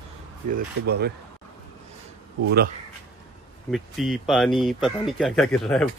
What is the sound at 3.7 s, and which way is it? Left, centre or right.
Speech, centre.